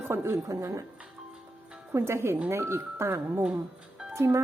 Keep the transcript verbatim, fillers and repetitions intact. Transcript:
คนอื่นคนนั้น คุณจะเห็นในอีกต่างมุมที่มาก